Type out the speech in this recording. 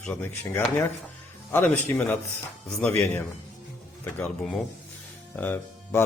W żadnych księgarniach, ale myślimy nad wznowieniem tego albumu.